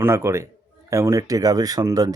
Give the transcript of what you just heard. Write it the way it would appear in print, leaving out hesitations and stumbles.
করে এমন একটি গাভীর সন্ধান।